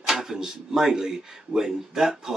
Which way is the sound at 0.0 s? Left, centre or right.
Centre.